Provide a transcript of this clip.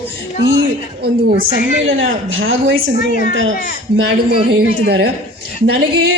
ಈ ಒಂದು ಸಮ್ಮೇಳನ ಭಾಗವಹಿಸಿದ್ರು ಅಂತ ಮೇಡಮ್ ಅವ್ರು ಹೇಳ್ತಿದ್ದಾರೆ. ನನಗೆ.